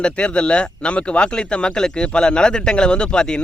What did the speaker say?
தேர்தலில் நமக்கு வாக்களித்த மக்களுக்கு பல நலத்திட்டங்களை வந்து பார்த்தீங்கன்னா.